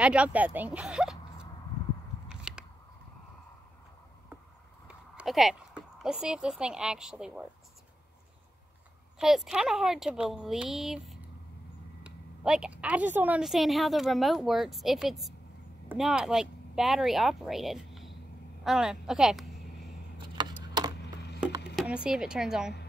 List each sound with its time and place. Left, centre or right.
0.0 s speech: centre
2.2 s biting: centre
4.8 s speech: centre
9.2 s a woman's voice: centre
18.6 s a sound: centre
20.5 s a sound: centre
21.7 s a woman's voice: centre